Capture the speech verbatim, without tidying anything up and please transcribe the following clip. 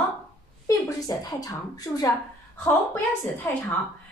并不是写的太长，是不是？横不要写的太长。